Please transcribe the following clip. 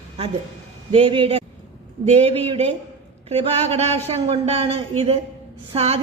അത്. ദേവിയുടെ കൃപാകടാക്ഷം കൊണ്ടാണ് ഇത്.